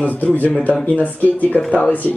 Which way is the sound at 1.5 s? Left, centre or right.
Centre.